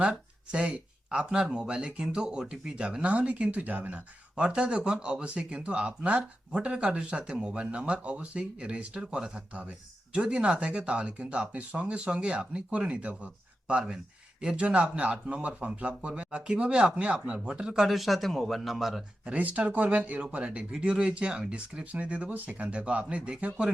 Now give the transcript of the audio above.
আপনার মোবাইলে কিন্তু ওটিপি যাবে, না হলে কিন্তু যাবে না। অর্থাৎ দেখুন, অবশ্যই কিন্তু আপনার ভোটার কার্ডের সাথে মোবাইল নাম্বার অবশ্যই রেজিস্টার করা থাকতে হবে। যদি না থাকে তাহলে কিন্তু আপনি সঙ্গে সঙ্গে আপনি করে নিতে পারবেন। এর জন্য আপনি 8 নম্বর form fill up করবেন বা কিভাবে আপনি আপনার ভোটার কার্ডের সাথে mobile number register করবেন এর উপর একটি ভিডিও রয়েছে, আমি ডিসক্রিপশনে দিয়ে দেবো, সেখান থেকেও আপনি দেখে করে।